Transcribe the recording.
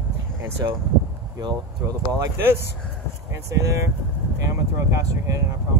And so you'll throw the ball like this and stay there. And I'm gonna throw it past your head, and I promise.